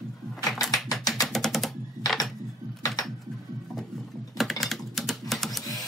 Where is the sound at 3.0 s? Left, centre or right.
Left.